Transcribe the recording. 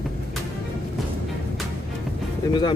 E mezanmi.